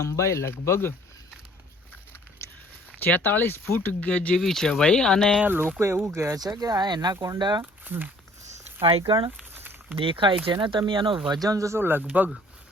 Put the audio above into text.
લંબાઈ લગભગ 46 ફૂટ જેવી છે ભાઈ. અને લોકો એવું કહે છે કે આ એનાકોન્ડા આઈકણ દેખાય છે ને તમે એનો વજન જોશો લગભગ.